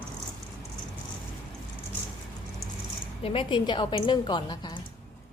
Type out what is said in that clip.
เดี๋ยวแม่ทินจะเอาไปนึ่งก่อนนะคะ